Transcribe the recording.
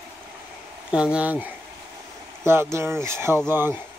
And then that there is held on.